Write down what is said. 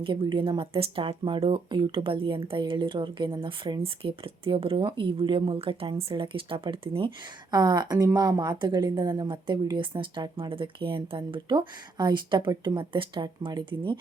ನನಗೆ ವೀಡಿಯೋನ ಮತ್ತೆ ಸ್ಟಾರ್ಟ್ ಮಾಡು ಯೂಟ್ಯೂಬಲ್ಲಿ ಅಂತ ಹೇಳಿರೋರಿಗೆ, ನನ್ನ ಫ್ರೆಂಡ್ಸ್ಗೆ, ಪ್ರತಿಯೊಬ್ಬರು ಈ ವಿಡಿಯೋ ಮೂಲಕ thanks ಹೇಳೋಕ್ಕೆ ಇಷ್ಟಪಡ್ತೀನಿ. ನಿಮ್ಮ ಮಾತುಗಳಿಂದ ನಾನು ಮತ್ತೆ ವೀಡಿಯೋಸ್ನ ಸ್ಟಾರ್ಟ್ ಮಾಡೋದಕ್ಕೆ ಅಂತ ಅಂದ್ಬಿಟ್ಟು ಇಷ್ಟಪಟ್ಟು ಮತ್ತೆ ಸ್ಟಾರ್ಟ್ ಮಾಡಿದ್ದೀನಿ.